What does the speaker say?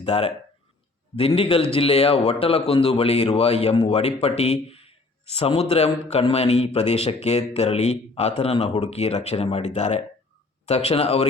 ದಿಂಡಿಗಲ್ ಜಿಲ್ಲೆಯ ವಟ್ಟಲಕುಂದು ಬಳಿ ಇರುವ ಎಂ ವಡಿಪಟ್ಟಿ ಸಮುದ್ರಂ ಕಣ್ಮಣಿ ಪ್ರದೇಶಕ್ಕೆ ತೆರಳಿ ಆತನನ್ನು ಹುಡುಕಿ ರಕ್ಷಣೆ ಮಾಡಿದ್ದಾರೆ. ತಕ್ಷಣ ಅವರಿಗೆ.